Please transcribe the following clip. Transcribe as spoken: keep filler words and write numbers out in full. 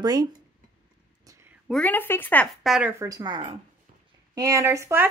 We're gonna fix that better for tomorrow. And our splats.